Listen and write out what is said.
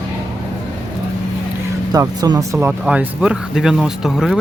Так, це у нас салат айсберг 90 гривень.